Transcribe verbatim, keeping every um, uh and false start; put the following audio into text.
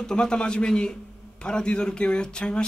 ょっとまた真面目にパラディドル系をやっちゃいました。